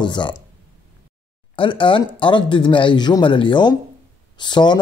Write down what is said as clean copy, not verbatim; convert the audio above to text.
الآن ردد معي جمل اليوم. Sono.